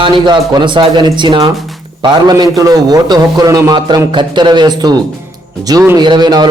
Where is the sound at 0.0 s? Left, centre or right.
Centre.